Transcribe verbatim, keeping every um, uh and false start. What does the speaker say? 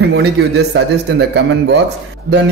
Mnemonic, you just suggest in the comment box. The